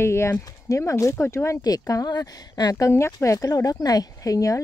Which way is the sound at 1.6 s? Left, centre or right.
Left.